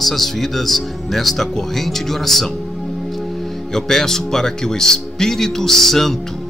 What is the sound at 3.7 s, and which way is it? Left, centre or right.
Speech, centre.